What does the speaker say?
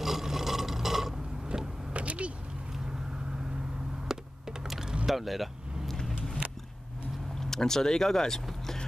Don't litter. And so there you go, guys.